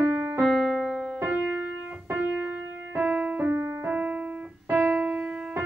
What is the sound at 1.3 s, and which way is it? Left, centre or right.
Music, right.